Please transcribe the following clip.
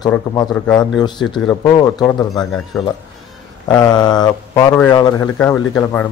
திறக்குமா திறக்காதுன்னு யோசிச்சுட்டு இருக்கிறப்போ திறந்துருந்தாங்க. ஆக்சுவலாக பார்வையாளர்களுக்காக வெள்ளிக்கிழமை.